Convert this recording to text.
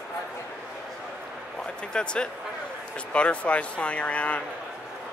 Well, I think that's it. There's butterflies flying around.